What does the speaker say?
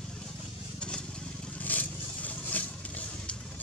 (no speech)